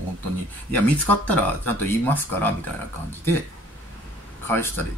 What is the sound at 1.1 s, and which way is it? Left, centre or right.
Speech, centre.